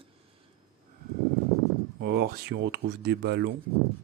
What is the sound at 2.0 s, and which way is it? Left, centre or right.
Speech, right.